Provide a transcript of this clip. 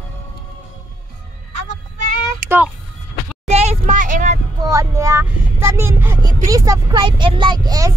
Today is my engat po nia. Chuanin please subscribe and like and.